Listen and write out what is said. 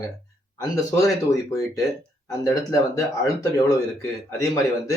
அந்த சோதனை தொகுதி போயிட்டு அந்த இடத்துல வந்து அழுத்தம் எவ்வளவு இருக்கு, அதே மாதிரி வந்து.